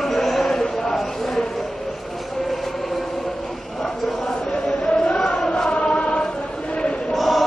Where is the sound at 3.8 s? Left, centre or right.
Centre.